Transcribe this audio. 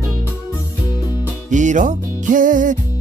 이렇게.